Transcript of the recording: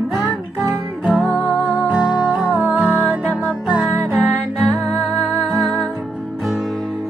Ngangkando da maparana.